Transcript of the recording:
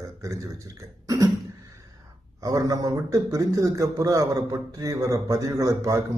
தெரிஞ்சு வச்சிருக்கேன். அவர் நம்ம விட்டு பிரிஞ்சதுக்கு அப்புறம் அவரை பற்றி வர பதிவுகளை பார்க்கும்.